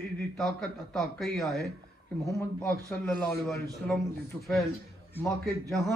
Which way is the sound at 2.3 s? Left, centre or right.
Centre.